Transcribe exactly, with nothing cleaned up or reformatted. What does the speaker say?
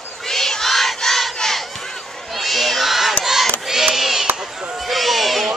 We are the best. That's better. That's better. Get a roll, boy.